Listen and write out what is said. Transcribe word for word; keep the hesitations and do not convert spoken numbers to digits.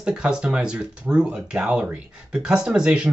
The customizer through a gallery. The customization